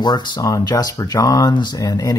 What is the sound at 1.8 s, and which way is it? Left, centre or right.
Speech, left.